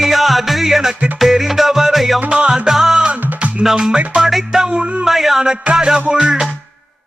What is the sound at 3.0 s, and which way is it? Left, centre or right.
Music, right.